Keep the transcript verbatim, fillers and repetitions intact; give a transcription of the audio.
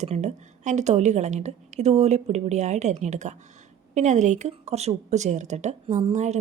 അതിന്റെ തൊലി കളഞ്ഞിട്ട് ഇതുപോലെ പൊടി പൊടിയായിട്ട് അരിഞ്ഞെടുക്കുക. പിന്നെ അതിലേക്ക് കുറച്ച് ഉപ്പ് ചേർത്തിട്ട് നന്നായിട്ട്.